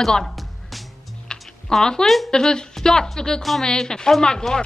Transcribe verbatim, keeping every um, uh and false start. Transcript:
My God. Honestly, this is such a good combination. Oh my God.